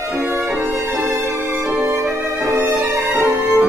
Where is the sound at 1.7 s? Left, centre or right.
Right.